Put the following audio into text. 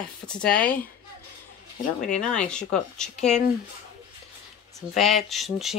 For today. They look really nice. You've got chicken, some veg, some cheese.